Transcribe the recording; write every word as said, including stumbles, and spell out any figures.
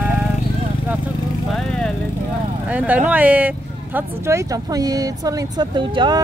嗯，到那他自做一种朋友，出零出都叫。